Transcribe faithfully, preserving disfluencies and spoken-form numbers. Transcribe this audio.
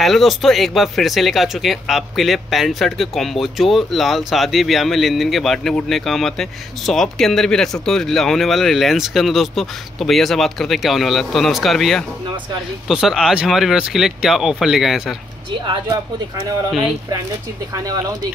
Hello दोस्तों, एक बार फिर से लेकर आ चुके हैं आपके लिए पैंट शर्ट के कॉम्बो, जो लाल शादी ब्याह में लेन देन के बांटने बूटने काम आते हैं। शॉप के अंदर भी रख सकते हो, होने वाला रिलायंस के अंदर दोस्तों। तो भैया से बात करते हैं क्या होने वाला है। तो नमस्कार भैया। नमस्कार जी। तो सर आज हमारे व्यूअर्स के लिए क्या ऑफर लेकर आए हैं सर? जी आज जो आपको दिखाने वाला हूँ ना, एक ब्रांडेड चीज दिखाने वाला हूँ।